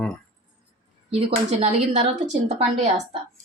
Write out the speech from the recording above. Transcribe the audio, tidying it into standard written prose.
ఇది కొంచెం నలిగిన తర్వాత చింతపండు వేస్తా.